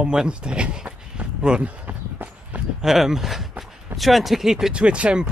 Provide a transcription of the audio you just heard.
On Wednesday run. Trying to keep it to a 10.